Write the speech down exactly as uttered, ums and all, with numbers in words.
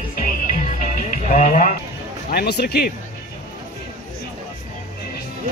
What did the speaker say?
Hvala. Ajmo, Srki!